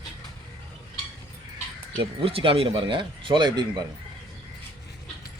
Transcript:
இதை உரிச்சு காமிக்கிறேன் பாருங்கள், சோளம் எப்படி இருக்குன்னு பாருங்கள்.